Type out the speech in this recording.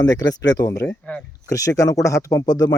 1 ಎಕರೆ spray ತೊಗೊಂಡ್ರಿ. ಹಾಂ. ಕೃಷಿಕನು ಕೂಡ 10 ಪಂಪದ್ದು.